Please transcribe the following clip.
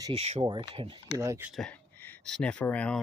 He's short and he likes to sniff around.